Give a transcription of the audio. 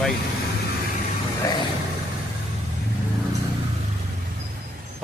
Right.